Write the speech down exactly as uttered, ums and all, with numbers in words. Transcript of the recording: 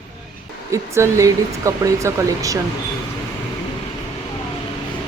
It's a ladies कपडेच collection.